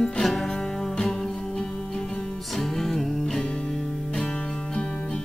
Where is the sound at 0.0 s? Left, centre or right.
Centre.